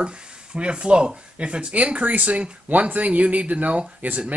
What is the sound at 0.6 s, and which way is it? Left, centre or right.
Speech, right.